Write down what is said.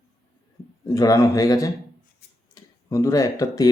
জড়ানো হয়ে গেছে বন্ধুরা। একটা তেল।